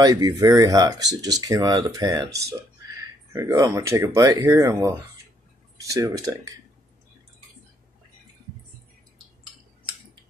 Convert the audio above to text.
Probably be very hot because it just came out of the pan. So here we go. I'm going to take a bite here and we'll see what we think.